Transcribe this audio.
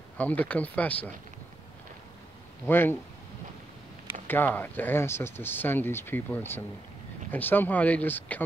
I'm the confessor. When God, the ancestors, send these people into me, and somehow they just come.